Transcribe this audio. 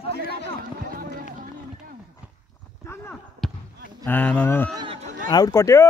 आमामा out कट्यो।